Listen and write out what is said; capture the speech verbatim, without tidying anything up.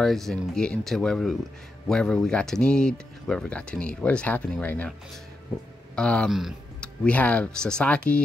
And get into wherever, wherever we got to need, wherever we got to need. What is happening right now? Um, we have Sasaki.